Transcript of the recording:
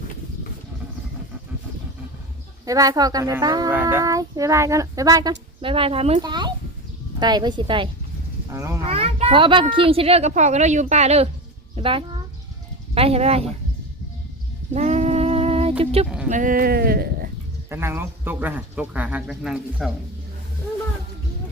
บ๊ายบายพ่อกัน บ๊ายบาย บ๊ายบายกัน บ๊ายบายกัน บ๊ายบายพามึง ไต่ไปสิไต่ เอาลงมา พ่อบ้านคิงชิเด้อกับพ่อกันเด้อ อยู่ป่าเด้อ บ๊ายบาย ไป บ๊ายบาย บาย จุ๊บจุ๊บ เออ ไปนั่งลง ตกนะฮะ ตกขาหักนะ นั่งกินข้าว